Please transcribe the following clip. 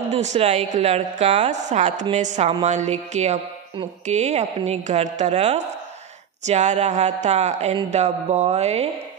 दूसरा एक लड़का साथ में सामान लेके अपने घर तरफ जा रहा था। And the boy.